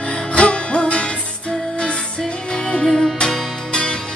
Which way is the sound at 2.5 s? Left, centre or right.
Centre.